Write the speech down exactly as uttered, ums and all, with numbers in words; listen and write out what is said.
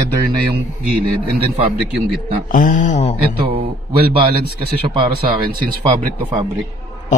Leather na yung gilid and then fabric yung gitna. Ah, okay. Ito, well balanced kasi siya para sa akin since fabric to fabric.